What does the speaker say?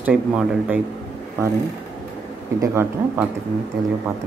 Type model type பாருங்கள், கிட்ட காட்டுறேன், பார்த்துக்கோங்க, தெளிவாக பார்த்துக்கோங்க.